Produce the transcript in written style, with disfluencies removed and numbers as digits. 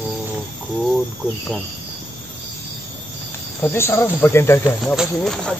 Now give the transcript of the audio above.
Oh, gun gun jan. Berarti sarang di bagian dadanya apa sini?